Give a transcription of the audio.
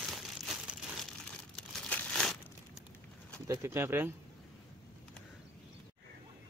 देख सकते हैं फ्रेंड।